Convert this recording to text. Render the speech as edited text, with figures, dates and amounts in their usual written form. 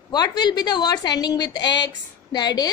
What will be the words ending with X? That is